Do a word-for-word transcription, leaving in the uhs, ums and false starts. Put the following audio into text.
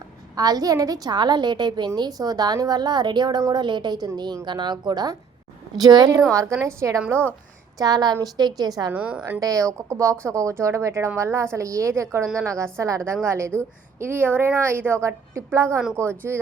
హల్దీ అనేది చాలా లేట్ అయిపోయింది. సో దానివల్ల రెడీ అవ్వడం కూడా లేట్ అవుతుంది. ఇంకా నాకు కూడా జ్యువెలరీ ఆర్గనైజ్ చేయడంలో చాలా మిస్టేక్ చేశాను. అంటే ఒక్కొక్క బాక్స్ ఒక్కొక్క చోట పెట్టడం వల్ల అసలు ఏది ఎక్కడుందో నాకు అస్సలు అర్థం కాలేదు. ఇది ఎవరైనా ఇది ఒక టిప్ లాగా అనుకోవచ్చు.